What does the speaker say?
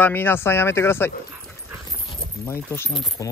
皆さんやめてください。毎年なんかこの。